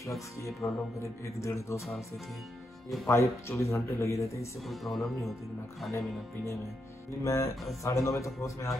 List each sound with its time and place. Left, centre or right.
0.6 s speech: left
3.1 s speech: left
4.6 s speech: centre
5.9 s speech: left